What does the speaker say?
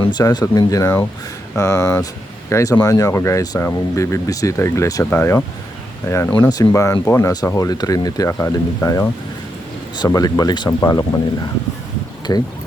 Visayas at Mindanao. Guys, samahan niyo ako guys, magbibisita iglesia tayo. Ayan, unang simbahan po, nasa Holy Trinity Academy tayo sa Balik-Balik, Sampaloc, Manila. Okay?